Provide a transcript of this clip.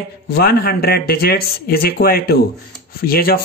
100 digits is equal to, ये जो